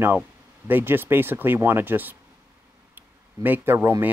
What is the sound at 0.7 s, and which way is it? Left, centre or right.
Speech, right.